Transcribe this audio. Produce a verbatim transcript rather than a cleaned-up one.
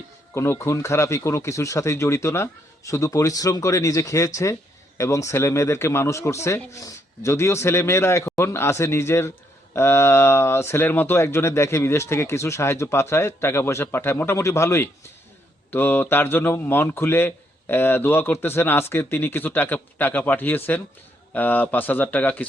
কোনো খুন খারাপি কোনো কিছুর সাথেই জড়িত না, শুধু পরিশ্রম করে নিজে খেয়েছে এবং ছেলে মেয়েদেরকে মানুষ করছে। যদিও ছেলে মেয়েরা এখন আছে নিজের আহ, ছেলের মতো একজনের দেখে বিদেশ থেকে কিছু সাহায্য পাঠায়, টাকা পয়সা পাঠায়, মোটামুটি ভালোই। তো তার জন্য মন খুলে আহ, দোয়া করতেছেন। আজকে তিনি কিছু টাকা টাকা পাঠিয়েছেন, পাঁচ হাজার টাকা কিছু।